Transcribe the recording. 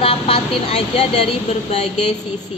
Rapatin aja dari berbagai sisi.